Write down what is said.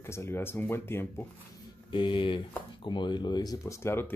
Que salió hace un buen tiempo. Como lo dice, pues claro,